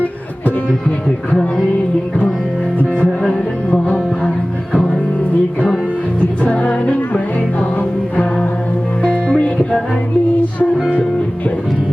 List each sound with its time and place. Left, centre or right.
0.9 s speech: left
3.0 s music: left
6.4 s music: left
9.0 s music: left